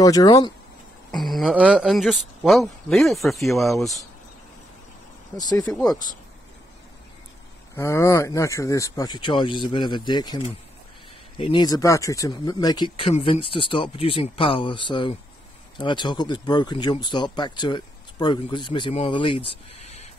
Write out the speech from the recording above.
Charger on, and just, well, leave it for a few hours. Let's see if it works. Alright, naturally this battery charger is a bit of a dick. It needs a battery to make it convinced to start producing power, so I had to hook up this broken jump start back to it. It's broken because it's missing one of the leads.